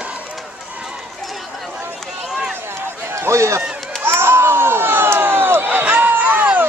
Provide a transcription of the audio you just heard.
Oh yeah.